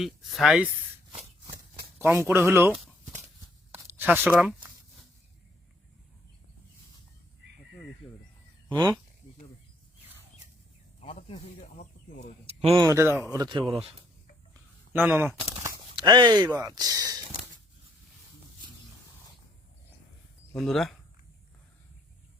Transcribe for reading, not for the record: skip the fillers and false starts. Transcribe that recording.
Size কম করে হলেও 700 গ্রাম। হুম হুম, এটা ওটা থেকে বড়। না না না, এই মাছ বন্ধুরা।